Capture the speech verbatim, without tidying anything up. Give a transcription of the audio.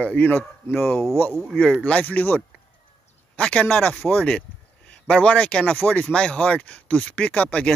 You know, no, what, your livelihood. I cannot afford it. But what I can afford is my heart to speak up against.